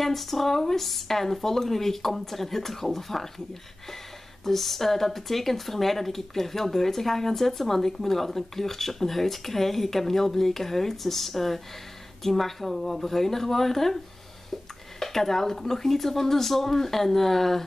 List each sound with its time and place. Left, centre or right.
0.0 s speech: centre
4.5 s speech: centre
15.0 s speech: centre